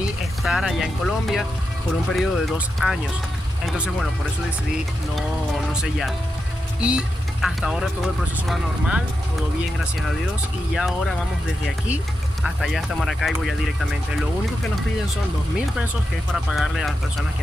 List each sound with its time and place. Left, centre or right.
0.4 s speech: centre
5.7 s speech: centre
10.7 s speech: centre
12.4 s speech: centre
16.5 s speech: centre